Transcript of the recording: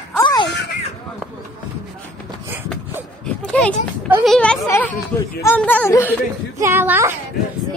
Oi! Gente, o vídeo vai ser andando pra lá.